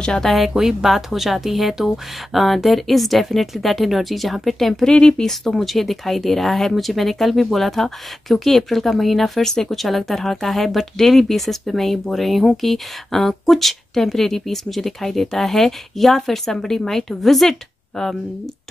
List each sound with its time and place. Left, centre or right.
0.0 s speech: centre
0.6 s speech: centre
4.8 s a woman's voice: centre